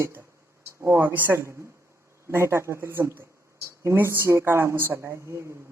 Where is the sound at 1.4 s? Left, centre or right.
Right.